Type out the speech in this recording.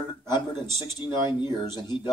169 years, and he died.